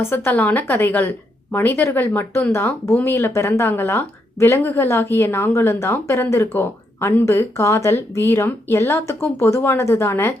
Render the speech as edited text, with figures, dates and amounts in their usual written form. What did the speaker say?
அசத்தலான கதைகள். மனிதர்கள் மட்டும்தான் பூமியில பிறந்தாங்களா? விலங்குகளாகிய நாங்களும் தான் பிறந்திருக்கோம். அன்பு, காதல், வீரம் எல்லாத்துக்கும் பொதுவானது தானே.